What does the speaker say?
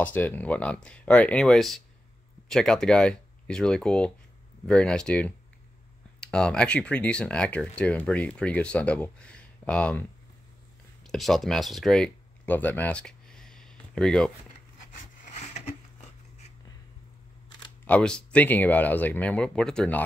It and whatnot. All right, anyways, check out the guy. He's really cool. Very nice dude. Actually, pretty decent actor too, and pretty good stunt double. I just thought the mask was great. Love that mask. Here we go. I was thinking about it. I was like, man, what if they're not?